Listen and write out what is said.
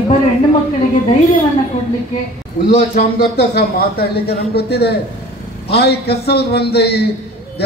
ಇಬ್ಬರು ಹೆಣ್ಣು ಮಕ್ಕಳಿಗೆ ಧೈರ್ಯವನ್ನು ಕೊಡಲಿಕ್ಕೆ. ಉಲ್ಲೋಚ ಗೊತ್ತ ಸಹ ಮಾತಾಡಲಿಕ್ಕೆ ನಮ್ಗೆ ಗೊತ್ತಿದೆ. ಆಯ್ ಕಸಲ್ ರಂದೈ.